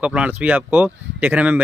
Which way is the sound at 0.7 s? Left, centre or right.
Right.